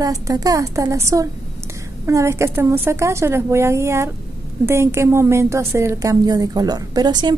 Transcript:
Hasta acá, hasta el azul. Una vez que estemos acá, yo les voy a guiar de en qué momento hacer el cambio de color, pero siempre.